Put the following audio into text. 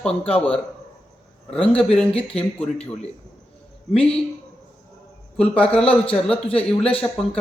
पंखावर रंगबिरंगी थेंब कोणी ठेवले? मी फुलपाखराला विचारलं, तुझ्या इवल्याशा पंखा.